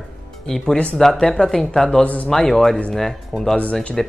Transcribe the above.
E por isso dá até para tentar doses maiores, né? Com doses antidepressivas.